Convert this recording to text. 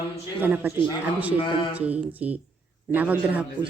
గణపతి అభిషేకం చేయించి నవగ్రహ పూజ.